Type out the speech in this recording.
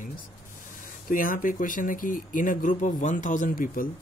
तो यहाँ पे क्वेश्चन है कि in a group of 1000 people.